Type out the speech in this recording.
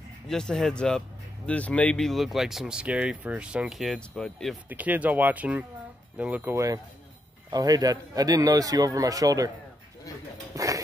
Just a heads up, this maybe look like some scary for some kids, but if the kids are watching, then look away. Oh, hey, Dad. I didn't notice you over my shoulder.